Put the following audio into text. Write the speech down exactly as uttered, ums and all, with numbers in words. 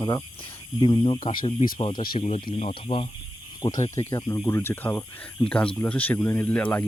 বিভিন্ন ঘাসের বীজ পাওয়া যায় সেগুলো দিলেন, অথবা কোথায় থেকে আপনার গরুর যে খাবার গাছগুলো আছে সেগুলো এনে লাগিয়ে।